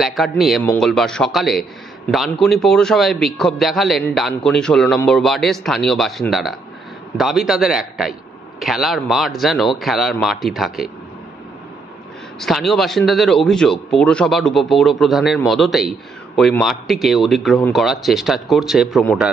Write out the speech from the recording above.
Placard নিয়ে মঙ্গলবার সকালে ডানকুনি পৌরসভায় বিক্ষোভ দেখালেন ডানকুনি ১৬ নম্বর ওয়ার্ডের স্থানীয় বাসিন্দারা। দাবি তাদের একটাই, খেলার মাঠ যেন খেলার মাঠই থাকে। স্থানীয় বাসিন্দাদের অভিযোগ, পৌরসভার উপপৌরপ্রধানের মদতেই ওই মাঠটিকে অধিগ্রহণ করার চেষ্টা করছে প্রমোটার।